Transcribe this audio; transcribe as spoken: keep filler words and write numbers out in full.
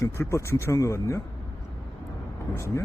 불법 증척한 거거든요. 보시면.